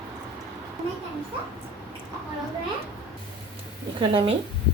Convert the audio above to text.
এখানে আমি।